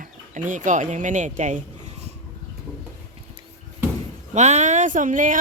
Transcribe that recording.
อันนี้ก็ยังไม่แน่ใจ ว้าสมแล้ว